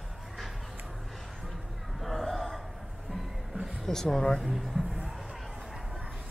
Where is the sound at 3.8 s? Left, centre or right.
Centre.